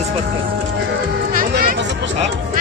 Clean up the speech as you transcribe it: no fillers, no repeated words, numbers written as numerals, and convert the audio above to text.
Спортка.